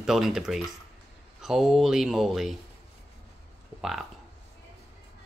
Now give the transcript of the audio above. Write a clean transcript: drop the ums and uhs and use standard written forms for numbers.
Building debris. Holy moly. Wow.